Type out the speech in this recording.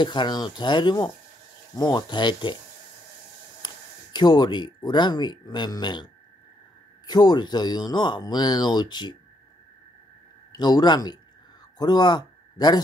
からの頼りももう耐えて、郷里恨み面々。郷里というのは胸の内の恨み。これは誰